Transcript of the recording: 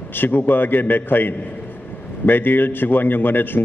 지구과학의 메카인 메디힐 지구환경관의.